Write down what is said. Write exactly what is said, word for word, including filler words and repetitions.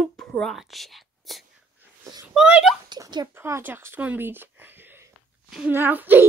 Project. Well, I don't think your project's gonna be now.